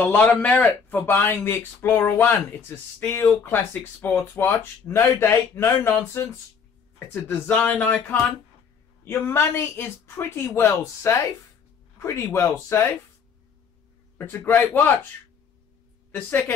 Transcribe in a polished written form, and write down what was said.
A lot of merit for buying the Explorer 1. It's a steel classic sports watch. No date, no nonsense. It's a design icon. Your money is pretty well safe. Pretty well safe. It's a great watch. The SEC.